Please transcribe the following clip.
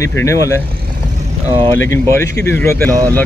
फिरने वाला है, लेकिन बारिश की भी ज़रूरत है। अल्लाह।